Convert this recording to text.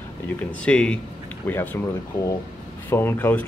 You can see we have some really cool phone coasters.